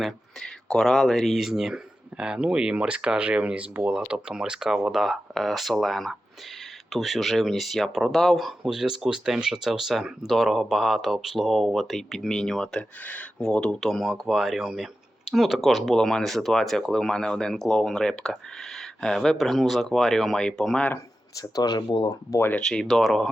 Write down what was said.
Корали різні, ну і морська живність була, тобто морська вода солена. Ту всю живність я продав у зв'язку з тим, що це все дорого, багато обслуговувати і підмінювати воду в тому акваріумі. Ну, також була в мене ситуація, коли в мене один клоун рибка випригнув з акваріума і помер. Це теж було боляче і дорого.